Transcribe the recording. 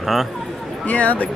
Huh? Yeah, the